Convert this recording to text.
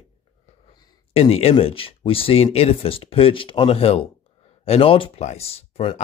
In the image, we see an edifice perched on a hill, an odd place for an